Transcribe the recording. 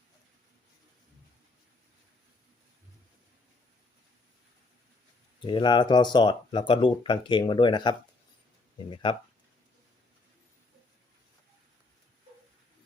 เวลาเราสอดเราก็รูดกางเกงมาด้วยนะครับ เห็นไหมครับ